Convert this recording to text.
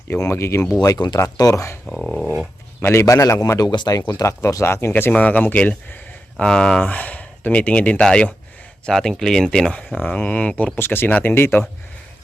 Yung magiging buhay kontraktor. So, maliban na lang kung madugas tayong kontraktor sa akin kasi, mga kamukil, tumitingin din tayo sa ating kliyente, no. Ang purpose kasi natin dito.